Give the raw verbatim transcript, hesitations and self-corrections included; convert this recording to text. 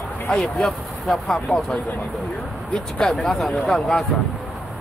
啊，也不要不要怕爆出来什么的，你一盖唔敢上，两盖唔敢上。